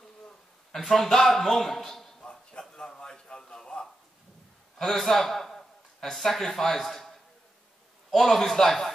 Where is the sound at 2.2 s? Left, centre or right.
Left.